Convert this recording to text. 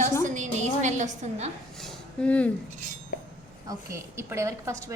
వస్తుంది? నెయ్యి స్మెల్ వస్తుందా? ఓకే, ఇప్పుడు ఎవరికి ఫస్ట్?